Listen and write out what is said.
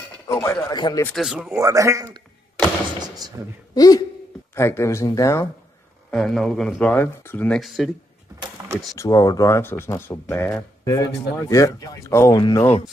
Oh my god, I can't lift this with one hand. It's heavy. Packed everything down, and now we're gonna drive to the next city. It's 2-hour drive, so it's not so bad. Yeah. Oh no.